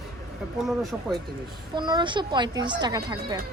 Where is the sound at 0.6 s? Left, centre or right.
Centre.